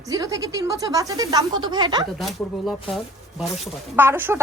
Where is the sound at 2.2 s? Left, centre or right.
Centre.